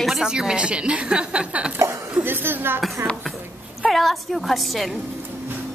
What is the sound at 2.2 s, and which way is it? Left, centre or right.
Speech, right.